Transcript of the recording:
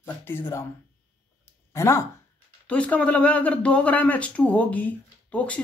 32 ग्राम, है ना। तो इसका मतलब है अगर 2 ग्राम H2 होगी तो ऑक्सीजन।